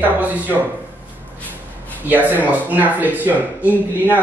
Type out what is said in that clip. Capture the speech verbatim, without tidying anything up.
Esta posición y hacemos una flexión inclinada.